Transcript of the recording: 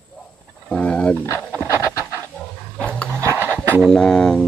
Pag ano ng